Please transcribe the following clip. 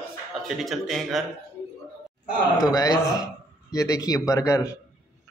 अब चलिए चलते हैं घर। तो गाइस ये देखिए बर्गर।